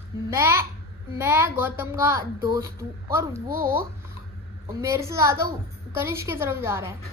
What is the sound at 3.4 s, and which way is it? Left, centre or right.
Speech, right.